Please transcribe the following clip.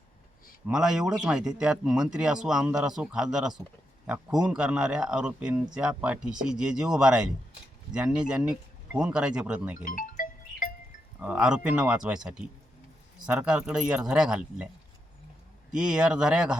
मला एवढंच माहिती आहे, त्यात मंत्री असो, आमदार असो, खासदार असो, या खून करणाऱ्या आरोपींच्या पाठीशी जे जे उभा राहिले, ज्यांनी ज्यांनी फोन करायचे प्रयत्न केले आरोपींना वाचवायसाठी, सरकारकडे यरझऱ्या घातल्या, ती यरझऱ्या.